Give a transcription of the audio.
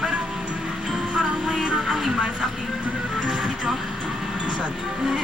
Parang mayroon animal sa akin. Dito. Saan?